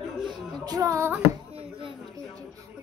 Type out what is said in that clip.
Draw.